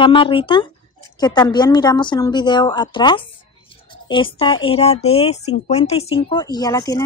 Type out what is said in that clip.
Chamarrita que también miramos en un video atrás. Esta era de 55 y ya la tienen.